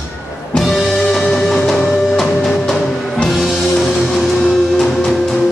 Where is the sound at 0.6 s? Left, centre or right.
Centre.